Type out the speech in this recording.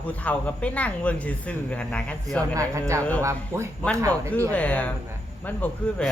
ผู้เฒ่าก็ไปนั่งเบิ่งซื่อๆหั่นนะ คันสิ ส่วนมากเขาเจ้าก็ว่า โอ๊ย มันบ่คือแบบ มันบ่คือแบ